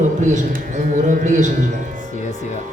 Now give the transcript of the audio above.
Application, அது ஒரு application இல்லை. சிவ சிவா.